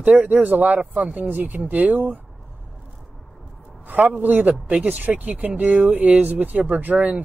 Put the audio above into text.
There's a lot of fun things you can do. Probably the biggest trick you can do is with your Bergeron